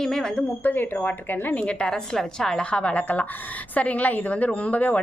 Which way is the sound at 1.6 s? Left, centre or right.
Left.